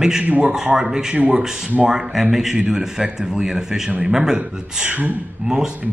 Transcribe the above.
Make sure you work hard, make sure you work smart, and make sure you do it effectively and efficiently. Remember, the two most